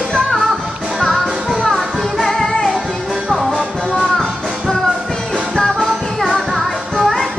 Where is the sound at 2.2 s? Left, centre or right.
Centre.